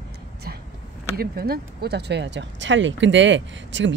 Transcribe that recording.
자, 이름표는 꽂아줘야죠. 찰리. 근데 지금.